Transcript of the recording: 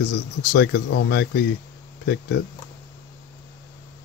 Because it looks like it automatically picked it.